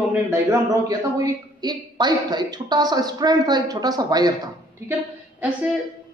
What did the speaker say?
हमने diagram draw किया था वो एक पाइप था, एक छोटा सा स्ट्रैंड था, एक छोटा सा वायर था, ठीक है। ऐसे।